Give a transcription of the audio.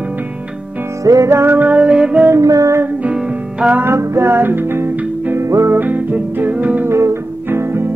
Said I'm a living man, I've got work to do.